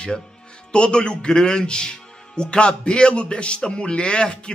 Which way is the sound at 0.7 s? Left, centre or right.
Left.